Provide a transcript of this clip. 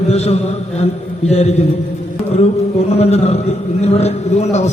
ഉദ്ദേശമെന്ന് ഞാൻ വിചാരിക്കുന്നു. ഒരു ടൂർണമെന്റ് നടത്തി ഇന്നിവിടെ ഇതുകൊണ്ട്.